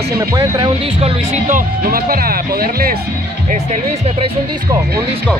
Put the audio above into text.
Si me pueden traer un disco, Luisito, nomás para poderles... Luis, ¿me traes un disco? Un disco.